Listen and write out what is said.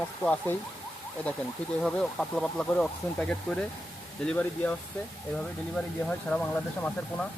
মাছ তো আছেই। এই দেখেন, ঠিক এইভাবে পাতলা পাতলা করে অক্সিজেন প্যাকেট করে ডেলিভারি দেওয়া হচ্ছে। এভাবে ডেলিভারি দেওয়া হয় সারা বাংলাদেশে মাছের পোনা।